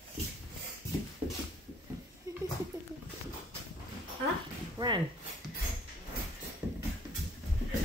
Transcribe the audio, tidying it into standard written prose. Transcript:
Huh? Run.